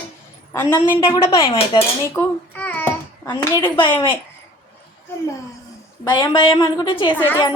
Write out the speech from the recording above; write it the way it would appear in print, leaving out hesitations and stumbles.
అన్నం తింటే కూడా భయం అవుతుందా నీకు? అన్నిటికి భయమే. భయం భయం అనుకుంటే చేసేటి.